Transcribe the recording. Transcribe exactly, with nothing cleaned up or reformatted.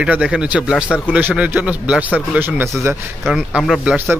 এটা দেখেন হচ্ছে ব্লাড সার্কুলেশনের জন্য, blood circulation massager, কারণ আমরা ব্লাড।